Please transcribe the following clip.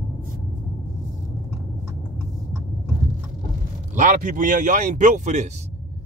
A lot of people, y'all ain't built for this.